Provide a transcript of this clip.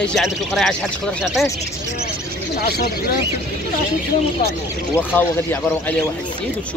يجي عندك القريعه شحال تقدر تعطيه؟ من 10 دراهم، من 10 دراهم وطالع. واخا هو غادي يعبر عليه واحد السيد.